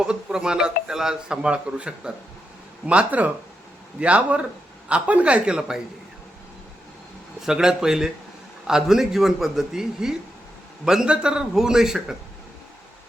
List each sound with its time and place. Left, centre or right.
0.0 s a man's voice: centre
7.4 s a man's voice: centre